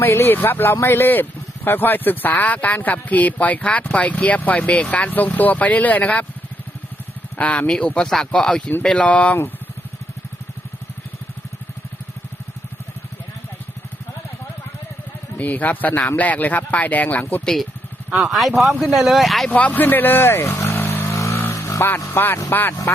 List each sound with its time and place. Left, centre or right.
0.0 s speech: left
7.3 s speech: left
15.4 s speech: left
17.4 s speech: centre
19.5 s speech: left
21.5 s vehicle: left
22.1 s speech: left